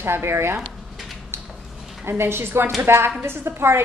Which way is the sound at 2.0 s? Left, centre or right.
Right.